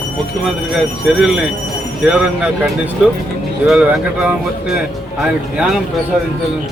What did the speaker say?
ముఖ్యమంత్రి గారి చర్యల్ని తీవ్రంగా ఖండిస్తూ ఇవాళ వెంకటరమణమూర్తిని ఆయన జ్ఞానం ప్రసాదించాలని.